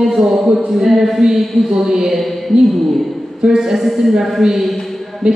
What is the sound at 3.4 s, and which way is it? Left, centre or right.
A woman's voice, centre.